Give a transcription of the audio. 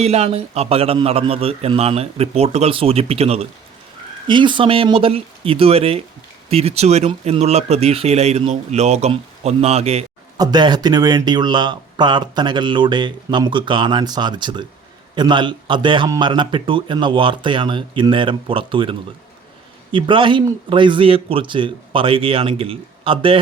ാണ് അപകടം നടന്നത് എന്നാണ് റിപ്പോർട്ടുകൾ സൂചിപ്പിക്കുന്നത്. ഈ സമയം മുതൽ ഇതുവരെ തിരിച്ചു വരും എന്നുള്ള പ്രതീക്ഷയിലായിരുന്നു ലോകം ഒന്നാകെ. അദ്ദേഹത്തിന് വേണ്ടിയുള്ള പ്രാർത്ഥനകളിലൂടെ നമുക്ക് കാണാൻ സാധിച്ചത്. എന്നാൽ അദ്ദേഹം മരണപ്പെട്ടു എന്ന വാർത്തയാണ് ഇന്നേരം പുറത്തു വരുന്നത്. ഇബ്രാഹിം റൈസിയെക്കുറിച്ച് പറയുകയാണെങ്കിൽ അദ്ദേഹം.